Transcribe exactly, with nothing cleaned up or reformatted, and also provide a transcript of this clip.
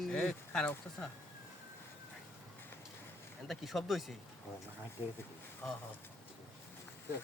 এ খারাপ চাচা, এটা কি শব্দ হইছে? হ্যাঁ হ্যাঁ।